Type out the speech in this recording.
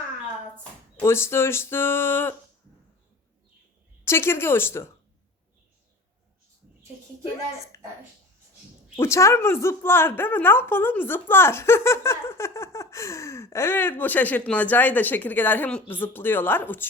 Uçtu uçtu. Çekirge uçtu. Çekirgeler. Uçar mı zıplar, değil mi? Ne yapalım, zıplar. Evet, bu şaşırtmacayı da çekirgeler hem zıplıyorlar, uçuyorlar.